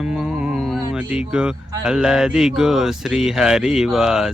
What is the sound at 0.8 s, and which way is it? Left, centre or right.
Speech, centre.